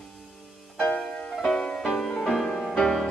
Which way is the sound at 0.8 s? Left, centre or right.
Left.